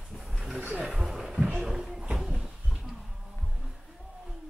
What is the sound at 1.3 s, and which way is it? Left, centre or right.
Music, right.